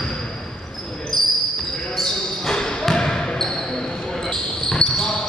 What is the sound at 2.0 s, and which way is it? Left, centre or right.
Basketball bounce, centre.